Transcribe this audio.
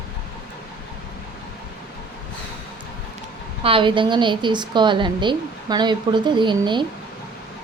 ఆ విధంగానే తీసుకోవాలండి. మనం ఇప్పుడు దీన్ని.